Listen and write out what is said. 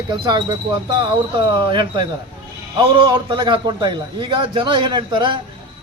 ಕೆಲಸ ಆಗಬೇಕು ಅಂತ ಅವ್ರು ಹೇಳ್ತಾ ಇದ್ದಾರೆ. ಅವರು ಅವ್ರ ತಲೆಗೆ ಹಾಕ್ಕೊಳ್ತಾ ಇಲ್ಲ. ಈಗ ಜನ ಏನು ಹೇಳ್ತಾರೆ?